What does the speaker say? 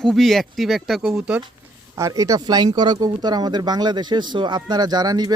খুবই অ্যাক্টিভ একটা কবুতর, আর এটা ফ্লাইং করা কবুতর আমাদের বাংলাদেশে। সো আপনারা যারা নিবেন।